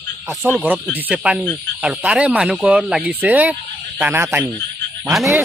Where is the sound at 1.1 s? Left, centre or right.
Centre.